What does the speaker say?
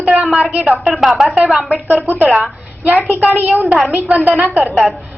पुतळा मार्गे डॉक्टर बाबासाहेब आंबेडकर पुतळा या ठिकाणी येऊन धार्मिक वंदना करतात.